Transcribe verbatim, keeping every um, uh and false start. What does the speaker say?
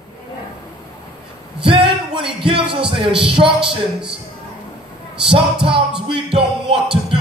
Then when he gives us the instructions, sometimes we don't want to do.